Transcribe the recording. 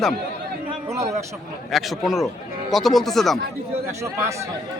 দাম? 115। কত বলতেছে দাম? 105।